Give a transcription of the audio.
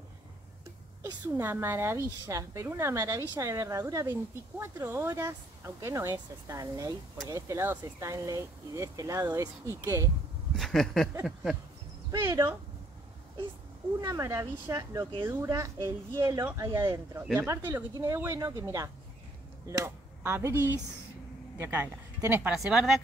Es una maravilla, pero una maravilla de verdad. Dura 24 horas, aunque no es Stanley, porque de este lado es Stanley y de este lado es Ike. Pero es una maravilla lo que dura el hielo ahí adentro. Y aparte lo que tiene de bueno, que mirá, lo abrís de acá era. Tenés para cebar de acá.